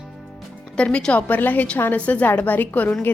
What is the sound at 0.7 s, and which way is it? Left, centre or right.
Speech, centre.